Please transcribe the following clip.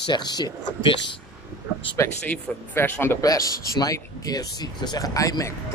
Zeg shit, this. Spec 7, vers van de pers. Smiley, KFC. Ze zeggen iMac.